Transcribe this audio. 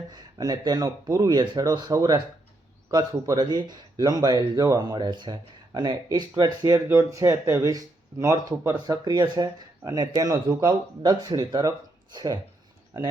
અને તેનો પૂર્વીય છેડો સૌરાષ્ટ્ર કચ્છ ઉપર હજી લંબાયેલ જોવા મળે છે. અને East west shear zone છે તે વેસ્ટ નોર્થ ઉપર સક્રિય છે અને તેનો ઝુકાવ દક્ષિણી તરફ છે. અને